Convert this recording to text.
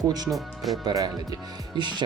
Скучно при перегляді. І ще.